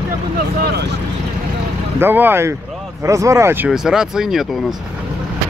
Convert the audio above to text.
Давай, разворачивайся, рации нету у нас.